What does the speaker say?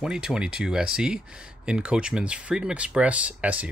2022 SE in Coachmen Freedom Express SE.